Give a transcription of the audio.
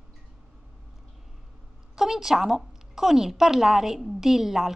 Cominciamo con il parlare dell'alcol.